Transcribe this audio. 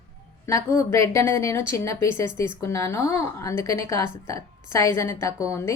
నాకు బ్రెడ్ అనేది నేను చిన్న పీసెస్ తీసుకున్నాను, అందుకనే కాస్త సైజ్ అనేది తక్కువ ఉంది.